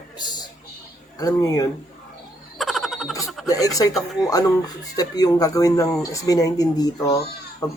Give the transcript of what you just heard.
Alam niyo yun? Na-excite ako kung anong step yung gagawin ng SB19 dito. Pag